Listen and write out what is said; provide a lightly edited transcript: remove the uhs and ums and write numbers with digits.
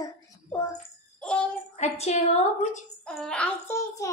अच्छे हो पूछ।